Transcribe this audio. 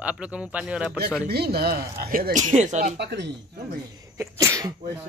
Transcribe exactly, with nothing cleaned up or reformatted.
आप लोग का मुंह पानी हो रहा है पर सॉरी। भी ना, सॉरी। पकड़ी सुनी।